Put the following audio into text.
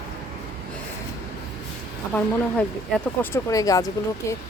আমার মনে হয় এত কষ্ট করে গাছগুলোকে।